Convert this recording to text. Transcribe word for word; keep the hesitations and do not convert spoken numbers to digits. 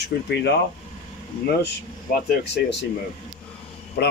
Esculpir lá, mas vai ter que ser assim mesmo.